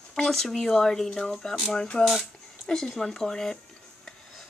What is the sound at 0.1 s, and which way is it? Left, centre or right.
Speech, centre.